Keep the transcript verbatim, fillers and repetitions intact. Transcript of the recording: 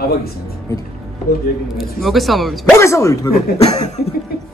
აბა გისმენთ. მოდი. მოგესალმებით. მოგესალმებით მეგობრებო.